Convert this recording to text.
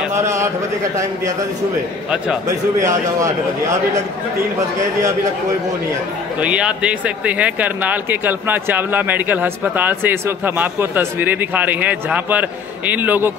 हमारा 8 बजे का टाइम दिया था जी सुबह। अच्छा। भाई सुबह आ जाओ 8 बजे, अभी तक 3 बज गए जी, अभी तक कोई वो नहीं है। तो ये आप देख सकते हैं करनाल के कल्पना चावला मेडिकल अस्पताल से इस वक्त हम आपको तस्वीरें दिखा रहे हैं, जहां पर इन लोगों को।